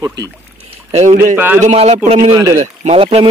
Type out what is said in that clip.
പൊട്ടി. ഇത് മലപ്രമിനുണ്ടല്ലേ? മലപ്രമി.